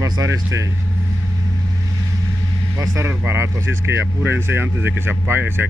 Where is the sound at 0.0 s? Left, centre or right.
Centre.